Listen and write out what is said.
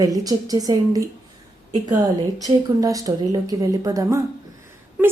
వెళ్ళి చెక్ చేసేయండి. ఇక లేట్ చేయకుండా స్టోరీలోకి వెళ్ళిపోదామా?